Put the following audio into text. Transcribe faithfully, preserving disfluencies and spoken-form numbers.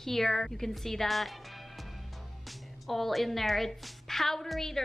Here, you can see that all in there. It's powdery.